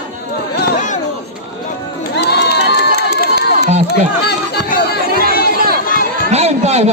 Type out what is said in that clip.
Basket. 9-5.